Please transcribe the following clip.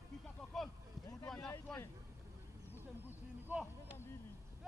Fika kokol. Good one, last one. Vute mguu chini. Go.